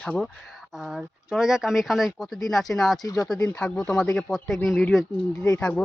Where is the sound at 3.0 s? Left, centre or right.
Left.